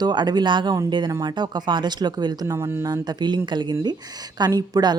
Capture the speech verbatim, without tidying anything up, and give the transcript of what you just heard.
అడవిలాగా ఉండేదన్నమాట. ఒక ఫారెస్ట్లోకి వెళ్తున్నాం అన్నంత ఫీలింగ్ కలిగింది. కానీ ఇప్పుడు అలా.